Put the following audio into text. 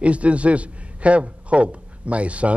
Instances, have hope, my son.